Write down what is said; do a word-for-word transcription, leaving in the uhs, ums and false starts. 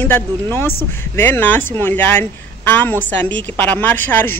Do nosso Venâncio Mondlane a Moçambique para marchar.